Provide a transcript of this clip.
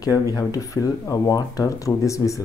We have to fill water through this whistle.